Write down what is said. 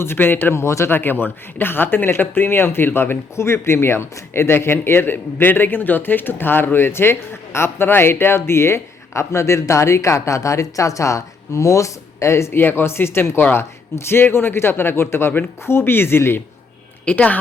বুঝবেন এটার মজাটা কেমন। এটা হাতে নিলে একটা প্রিমিয়াম ফিল পাবেন, খুবই প্রিমিয়াম। এ দেখেন, এর ব্লেডের কিন্তু যথেষ্ট ধার রয়েছে। আপনারা এটা দিয়ে আপনাদের দাড়ি কাটা, দাড়ি চাচা, মোষ ইয়া করা, সিস্টেম করা, যে কোনো কিছু আপনারা করতে পারবেন খুবই ইজিলি। এটা।